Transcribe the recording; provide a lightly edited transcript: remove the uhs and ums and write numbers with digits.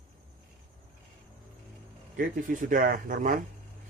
Oke, TV sudah normal.